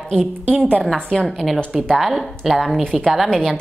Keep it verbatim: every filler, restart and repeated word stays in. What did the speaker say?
internación en el hospital, la damnificada, mediante